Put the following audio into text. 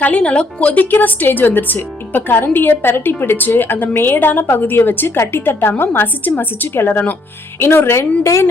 களி நல்லா கொதிக்கிற ஸ்டேஜ் வந்துருச்சு. இப்ப கரண்டிய பெரட்டி பிடிச்சு அந்த மேடான பகுதியை வச்சு கட்டி தட்டாம மசிச்சு மசிச்சு கிளறணும். இன்னும் 2